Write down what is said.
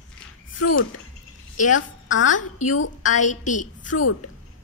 Fruit, FRUIT, fruit.